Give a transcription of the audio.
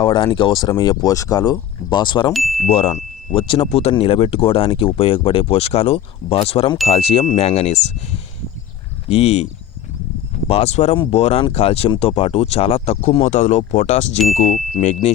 రావడానికి అవసరమయ్యే పోషకాలు భాస్వరం, బోరాన్. వచ్చిన పూతని నిలబెట్టుకోవడానికి ఉపయోగపడే పోషకాలు భాస్వరం, కాల్షియం, మ్యాంగనీస్. ఈ భాస్వరం, బోరాన్, కాల్షియంతో పాటు చాలా తక్కువ మోతాదులో పొటాష్, జింకు, మెగ్నీషియం.